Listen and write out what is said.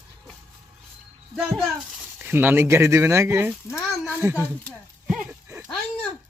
দাদা। নানিক গাড়ি দিবে নাকি? না, নানি। না।